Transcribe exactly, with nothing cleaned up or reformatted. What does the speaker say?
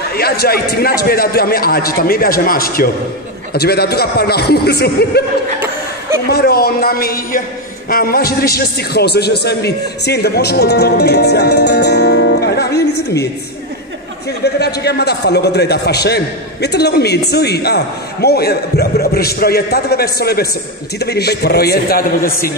Io già ti non vedo a due a me agita, a me piace maschio. Ci vedo a due che parlano. Oh, Madonna mia. Ah, ma ci dici queste cose, cioè sempre. Senti, mo ci vuole tutto con mezzo. Ah, no, vieni mezzo mezzo. Senti, perché ti chiamato a farlo con a fare scena? Mettilo con mezzo, io. Ah, mo eh, proiettatevi verso le persone. Ti devi Proiettatevi che significa?